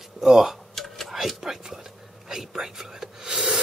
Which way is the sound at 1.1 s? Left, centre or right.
Centre.